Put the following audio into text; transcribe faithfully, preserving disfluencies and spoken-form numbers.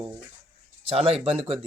చాలా ఇబ్బంది కొద్దీ.